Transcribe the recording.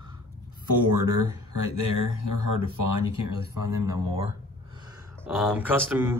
Forwarder right there. They're hard to find. You can't really find them no more. Custom